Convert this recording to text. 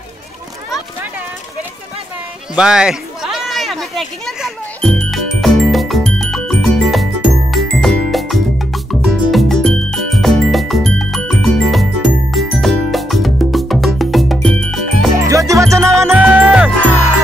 Bye. आम्ही ट्रेकिंगला चाललोय. ज्योतिबाच्या नावानं.